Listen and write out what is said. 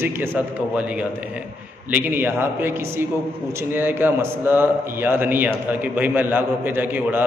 के साथ कव्वाली गाते हैं। लेकिन यहाँ पे किसी को पूछने का मसला याद नहीं आता कि भाई मैं लाख रुपए जाके उड़ा।